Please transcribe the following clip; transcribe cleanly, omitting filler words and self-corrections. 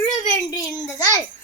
வென்று இருந்ததால்.